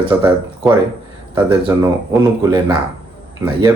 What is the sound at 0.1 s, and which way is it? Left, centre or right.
Speech, centre.